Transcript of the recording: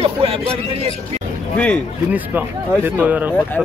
بالنسبة للطيور الخوت.